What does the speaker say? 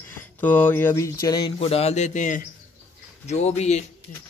तो ये अभी चलें इनको डाल देते हैं जो भी।